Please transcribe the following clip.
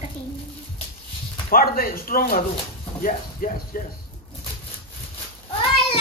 फाड़ दे, स्ट्रॉन्ग है तू। Yes yes yes.